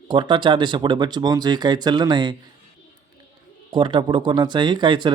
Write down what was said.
कोर्टाच्या आदेशापुढे बच्चूभाऊंचंही काही चाललं नाही. कोर्टापुढं कोणाचंही काही चालत.